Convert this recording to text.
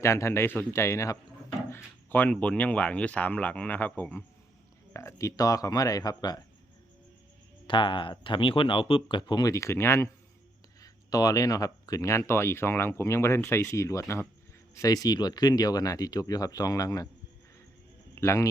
จารย์ท่านใดสนใจนะครับ ค้อนบนยังว่างอยู่สามหลังนะครับ ผม ก็ติดต่อเขามาได้ครับก็ ถ้ามีคนเอาปุ๊บก็ผมก็สิขึ้นงาน ต่อเลยเนาะครับขึ้นงานต่ออีกสองหลัง ผมยังบ่ทันใส่สี่ลวดนะครับ ใส่สี่ลวดขึ้นเดียวกันน่าที่จบอยู่ครับสองหลังนั้น หลังนี้